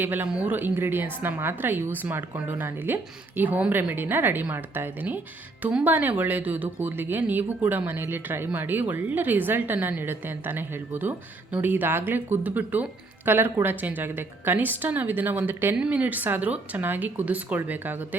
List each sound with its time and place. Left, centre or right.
0.0 s speech: right
12.4 s speech: right
15.8 s speech: right